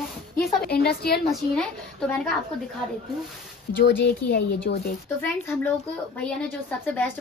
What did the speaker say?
ये सब industrial machine है, तो मैंने कहा आपको दिखा देती हूँ। जोजे की है ये, जोजे। तो फ्रेंड्स हम लोग भैया ने जो सबसे बेस्ट